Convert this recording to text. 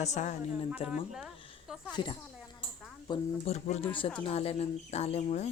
बसा आणि नंतर मग फिरा. पण भरपूर दिवसातून आल्यामुळे.